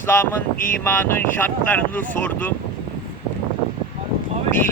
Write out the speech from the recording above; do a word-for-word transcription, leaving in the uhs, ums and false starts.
İslam'ın, imanın şartlarını sordum.